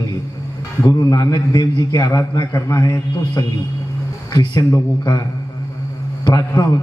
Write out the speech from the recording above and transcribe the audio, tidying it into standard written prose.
संगीत, गुरु नानक देव जी की आराधना करना है तो संगीत, क्रिश्चियन लोगों का प्रार्थना।